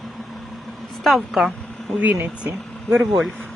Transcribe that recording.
Ставка у Вінниці. Вервольф.